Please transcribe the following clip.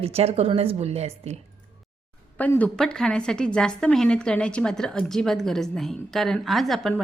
विचार करूनच बोलले असतील. पण दुप्पट खाण्यासाठी जास्त मेहनत करण्याची मात्र अजिबात गरज नाही, कारण आज आपण.